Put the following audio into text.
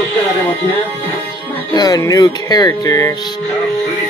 New characters.